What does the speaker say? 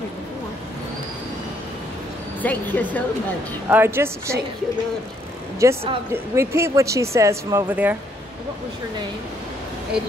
Thank you so much. All right, just Thank you, Lord. Just repeat what she says from over there. What was your name?